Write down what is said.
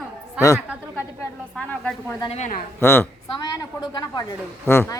సానా కత్తులు కత్తిపేటలో సానా కట్టుకునే దానిమేనా సమయాన్ని కొడుకు కనపడ్డాడు. నా.